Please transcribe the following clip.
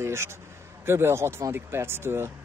Kb. A 60. Perctől.